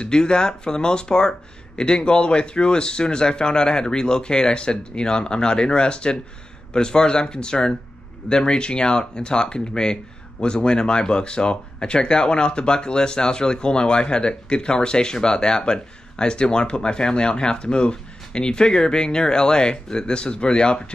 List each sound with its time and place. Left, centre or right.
0.0 s speech: centre